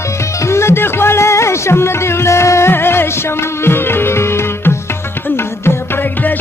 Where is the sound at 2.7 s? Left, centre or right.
Left.